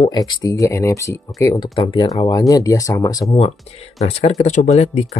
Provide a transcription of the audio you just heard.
X3 NFC. Oke, untuk tampilan awalnya dia sama semua. Nah, sekarang kita coba lihat di